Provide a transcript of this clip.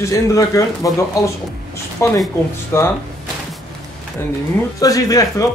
Indrukken, waardoor alles op spanning komt te staan. En die moet, zo zie je het rechterop.